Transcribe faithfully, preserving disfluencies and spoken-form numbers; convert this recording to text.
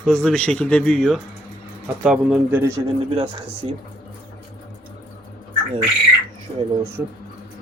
Hızlı bir şekilde büyüyor. Hatta bunların derecelerini biraz kısayım. Evet, şöyle olsun.